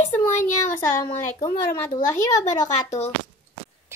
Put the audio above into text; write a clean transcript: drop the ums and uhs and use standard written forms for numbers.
Semuanya, wassalamualaikum warahmatullahi wabarakatuh.